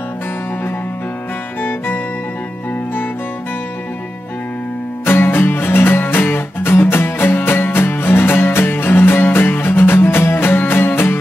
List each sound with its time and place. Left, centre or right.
1.6 s music: left
5.0 s music: left